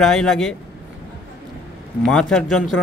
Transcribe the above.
প্রায় লাগে, মাথার যন্ত্রণা।